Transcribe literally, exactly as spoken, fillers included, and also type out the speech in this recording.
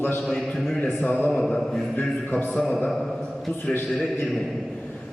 Uzlaşmayı tümüyle sağlamadan, yüzde yüzü kapsamadan bu süreçlere girmeyin.